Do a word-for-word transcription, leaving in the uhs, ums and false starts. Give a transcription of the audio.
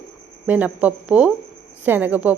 మినప్పప్పు, శనగపప్పు.